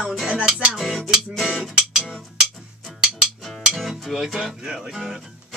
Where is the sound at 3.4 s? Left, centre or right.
Centre.